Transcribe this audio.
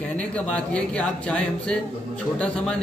कहने का बात यह है कि आप चाहे हमसे छोटा सामान।